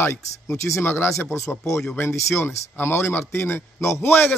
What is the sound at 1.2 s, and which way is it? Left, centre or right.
Speech, left.